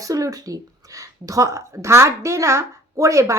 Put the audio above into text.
Absolutely. ধার দেনা করে।